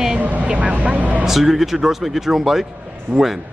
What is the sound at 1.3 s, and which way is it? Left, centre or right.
A man's voice, centre.